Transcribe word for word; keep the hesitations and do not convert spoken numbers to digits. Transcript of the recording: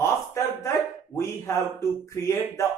After that, we have to create the